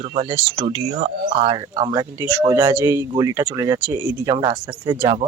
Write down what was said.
পালের স্টুডিও। আর আমরা কিন্তু এই সোজা যেই গলিটা চলে যাচ্ছে এইদিকে আমরা আস্তে আস্তে যাব।